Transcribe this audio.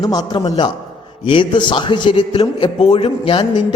മാത്രമല്ല, ഏത് സാഹചര്യത്തിലും എപ്പോഴും ഞാൻ നിന്റെ